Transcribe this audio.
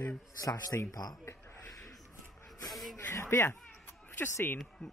Slash theme park. But yeah, we've just seen.